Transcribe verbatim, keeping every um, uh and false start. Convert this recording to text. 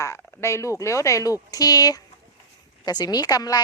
ได้ลูกเร็วได้ลูกที่ ก็สิมีกำไร